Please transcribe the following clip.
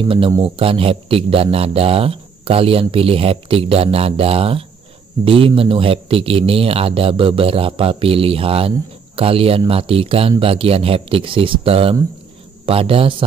Menemukan haptik dan nada, kalian pilih haptik dan nada. Di menu haptik ini ada beberapa pilihan. Kalian matikan bagian haptic system. Pada